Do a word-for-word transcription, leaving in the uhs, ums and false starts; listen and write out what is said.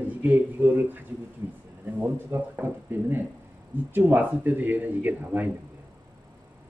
이게 이거를 가지고 좀 있어요. 왜냐면 one two가 가깝기 때문에 이쪽 왔을 때도 얘는 이게 남아 있는 거예요.